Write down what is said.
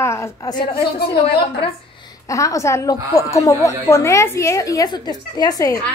A hacer esto sí lo voy a comprar. Ajá, o sea, como pones y eso te hace.